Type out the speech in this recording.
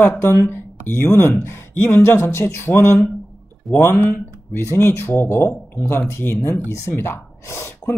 했던 이유는, 이 문장 전체 주어는 one reason이 주어고 동사는 뒤에 있는 is입니다. 그런데